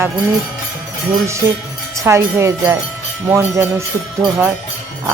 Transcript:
আগুনে ঝলসে ছাই হয়ে যায়, মন যেন শুদ্ধ হয়।